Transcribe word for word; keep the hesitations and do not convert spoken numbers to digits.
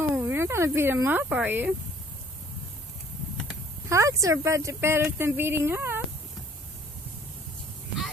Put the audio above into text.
Oh, you're not gonna beat him up, are you? Hugs are better than beating up.